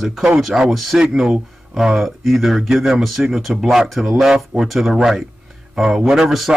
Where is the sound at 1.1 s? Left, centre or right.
Centre.